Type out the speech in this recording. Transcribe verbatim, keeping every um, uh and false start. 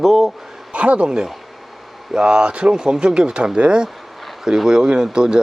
하나도 없네요. 야, 트렁크 엄청 깨끗한데. 그리고 여기는 또 이제.